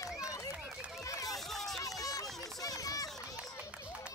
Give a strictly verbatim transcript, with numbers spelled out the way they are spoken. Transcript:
Guys, make some noise for Lena Seven.